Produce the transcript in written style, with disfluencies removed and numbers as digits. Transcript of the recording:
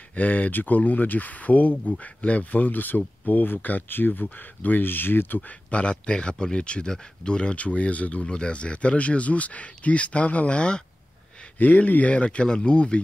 De coluna de fogo, levando o seu povo cativo do Egito para a terra prometida durante o êxodo no deserto. Era Jesus que estava lá. Ele era aquela nuvem.